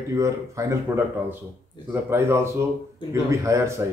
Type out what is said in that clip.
Your final product also. Yes. So the price also will be higher side.